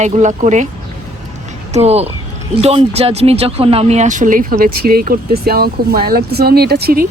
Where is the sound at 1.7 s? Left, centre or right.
Centre.